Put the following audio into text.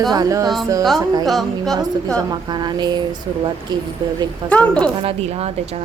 झालं असं, सकाळी मी मस्त तिचा मखानाने सुरुवात केली, ब्रेकफास्ट मखाना दिला. त्याच्यानंतर.